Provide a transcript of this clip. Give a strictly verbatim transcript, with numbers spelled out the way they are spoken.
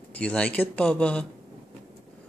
Do you like it, Baba?